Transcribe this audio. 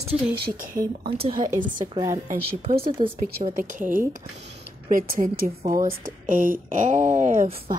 Today she came onto her Instagram and she posted this picture with the cake written divorced AF.